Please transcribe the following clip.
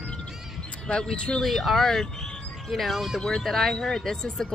But we truly are, you know, the word that I heard, this is the